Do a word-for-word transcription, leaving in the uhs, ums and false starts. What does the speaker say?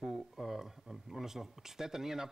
Odnosno šteta nije napravljena.